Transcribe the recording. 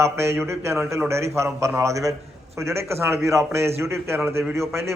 اپنے YouTube channel Dhillon dairy farm Barnala دے وچ۔ سو جیہڑے کسان ویر اپنے اس YouTube channel تے ویڈیو پہلی